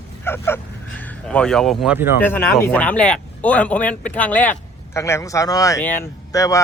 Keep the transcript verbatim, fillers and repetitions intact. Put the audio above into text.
บอกหยอกบอกหัวพี่น้อง แต่สนามนี่สนามแรก โอ้ยโอแมนเป็นครั้งแรก ครั้งแรกของสาวน้อย แมน แต่ว่า